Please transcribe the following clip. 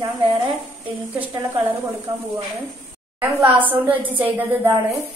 ഞാൻ വേറെ എനിക്കിഷ്ടമുള്ള കളർ കൊടുക്കാൻ പോവാണ്. ഞാൻ ഗ്ലാസ് കൊണ്ട് വെച്ച് ചെയ്തത് ഇതാണ്.